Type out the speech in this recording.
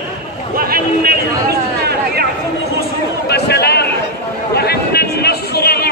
وأن الحزن يعقبه سروب سلام، وأن النصر.